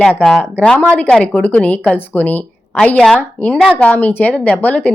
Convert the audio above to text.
వెళ్ళాక గ్రామాధికారి కొడుకుని కలుసుకుని, అయ్యా, ఇందాక మీ చేత దెబ్బలు